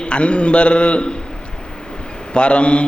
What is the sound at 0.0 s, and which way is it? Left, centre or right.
Mantra, left.